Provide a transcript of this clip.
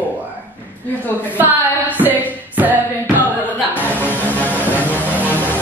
4. You have to look at me. 5, 6, 7, go.